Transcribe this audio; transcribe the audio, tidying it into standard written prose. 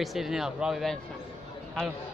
City 0, Robbie Benson.